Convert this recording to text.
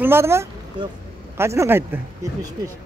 Qilmadimi? Yo'q. Qanchadan qaytdi? 75.